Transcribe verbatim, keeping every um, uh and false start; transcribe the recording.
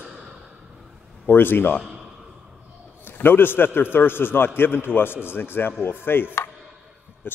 Or is he not? Notice that their thirst is not given to us as an example of faith. It's